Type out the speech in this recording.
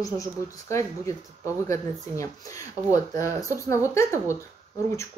Нужно уже будет искать, будет по выгодной цене. Вот, собственно, вот эту вот ручку.